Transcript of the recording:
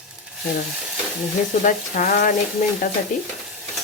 हे बघा, आणि हे सुद्धा छान एक मिनटासाठी.